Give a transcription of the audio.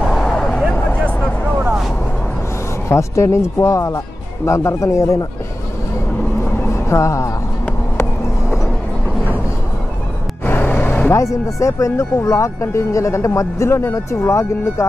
First aid నుంచి పోవాలా, దాని తర్వాత ఏదైనా. గాయస్ ఇంతసేపు ఎందుకు వ్లాగ్ కంటిన్యూ చేయలేదంటే మధ్యలో నేను వచ్చి వ్లాగ్ ఎందుకు